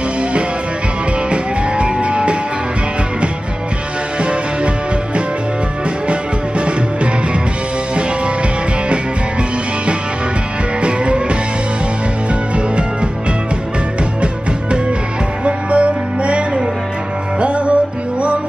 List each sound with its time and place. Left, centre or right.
1.3 s music: right
10.8 s music: right
15.4 s music: right